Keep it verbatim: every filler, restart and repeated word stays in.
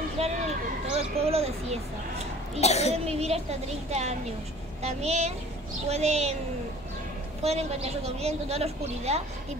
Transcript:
Entrar en, el, en todo el pueblo de Cieza y pueden vivir hasta treinta años. También pueden, pueden encontrar su comida en total oscuridad y